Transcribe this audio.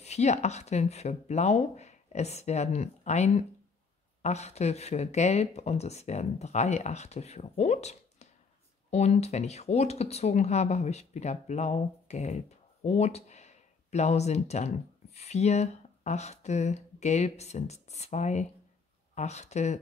4 Achteln für Blau, es werden 1 Achtel für Gelb und es werden 3 Achtel für Rot. Und wenn ich Rot gezogen habe, habe ich wieder Blau, Gelb, Rot. Blau sind dann 4 Achtel, Gelb sind 2 Achtel.